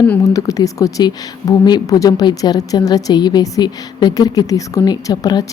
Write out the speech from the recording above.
ముందుకు తీసుకొచ్చి భూమి భుజంపై శరత్చంద్ర చెయ్యి వేసి దగ్గరికి తీసుకుని, చెప్పరా.